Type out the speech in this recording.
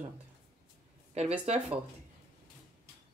Junto. Quero ver se tu é forte.